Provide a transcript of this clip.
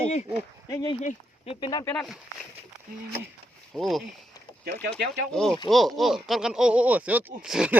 ใหญ่ ใหญ่ ใหญ่ ใหญ่ เป็นนั่น เป็นนั่น โอ้ แจ๋ว แจ๋ว แจ๋ว แจ๋ว โอ้ โอ้ โอ้ กัน กัน โอ้ โอ้ โอ้ เสียว เสียว